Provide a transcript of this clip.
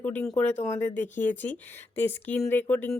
Recording করে তোমাদের দেখিয়েছি। তো স্ক্রিন রেকর্ডিং।